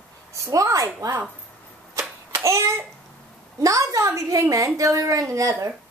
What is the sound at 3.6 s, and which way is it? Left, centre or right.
A woman's voice, right.